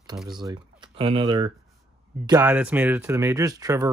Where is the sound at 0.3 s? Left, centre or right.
Centre.